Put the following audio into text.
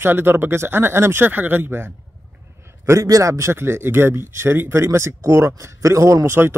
عليه ضربه جزاء. أنا مش شايف حاجة غريبة يعني. فريق بيلعب بشكل إيجابي، فريق ماسك كورة، فريق هو المسيطر.